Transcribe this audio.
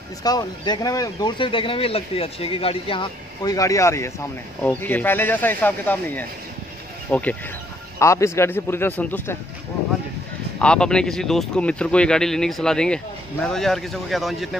इसका देखने में, दूर से भी देखने में भी लगती है अच्छी है कि गाड़ी की हाँ कोई गाड़ी आ रही है सामने। ठीक है, पहले जैसा हिसाब किताब नहीं है। ओके, आप इस गाड़ी से पूरी तरह संतुष्ट हैं? हाँ जी। आप अपने किसी दोस्त को, मित्र को ये गाड़ी लेने की सलाह देंगे? मैं तो ये हर किसी को कहता हूँ, जितने।